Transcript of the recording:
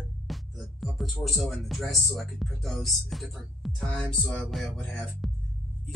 The upper torso and the dress, so I could print those at different times, so that way I would have